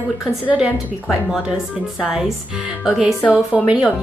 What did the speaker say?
I would consider them to be quite modest in size. Okay, so for many of